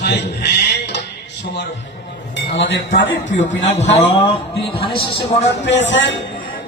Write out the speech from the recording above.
সবার ভাই, আমাদের প্রাণের প্রিয় পিনাক ভাই, তিনি ধানের শীষে মনোনয়ন পেয়েছেন।